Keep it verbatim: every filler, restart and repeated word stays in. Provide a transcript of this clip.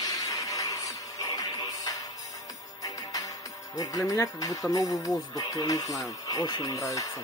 Вот для меня как будто новый воздух, я не знаю, очень нравится.